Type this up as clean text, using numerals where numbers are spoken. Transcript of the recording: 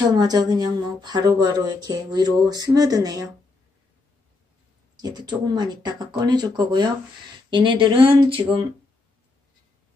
자마자 그냥 뭐 바로바로 이렇게 위로 스며드네요. 얘도 조금만 있다가 꺼내줄 거고요. 얘네들은 지금.